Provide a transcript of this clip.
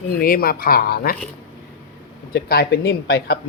รุ่งนี้มาผ่านะ มันจะกลายเป็นนิ่มไปครับ